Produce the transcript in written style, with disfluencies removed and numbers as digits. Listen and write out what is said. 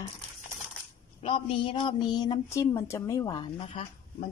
รอบนี้น้ำจิ้มมันจะไม่หวานนะคะมัน